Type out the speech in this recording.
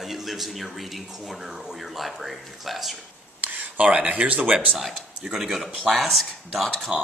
It lives in your reading corner or your library in your classroom. All right, now here's the website. You're going to go to plasq.com.